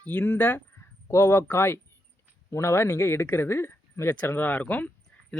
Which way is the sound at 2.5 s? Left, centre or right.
Left.